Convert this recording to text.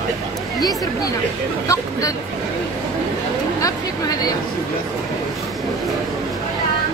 ياسر بنينه تقتل. لا باش ناكلو هذايا.